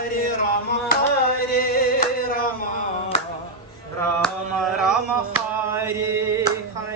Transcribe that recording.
Rama Hare Rama, Rama Rama Hare.